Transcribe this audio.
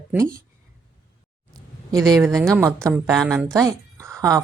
ఇదే విధంగా మొత్తం ప్యాన్ అంతా హాఫ్.